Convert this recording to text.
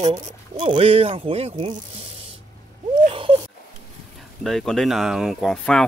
Ôi, hàng khối, hàng khối. Đây, còn đây là quả phao.